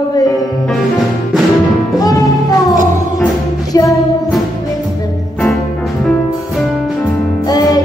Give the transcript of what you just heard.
Me. Joe Christmas.